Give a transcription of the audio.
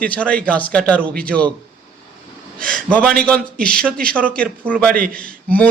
ছাড়াই গাছ কাটার অভিযোগ। ভবানীগঞ্জ ঈশ্বরদী সড়কের ফুলবাড়ি।